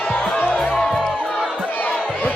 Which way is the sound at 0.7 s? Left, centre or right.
Centre.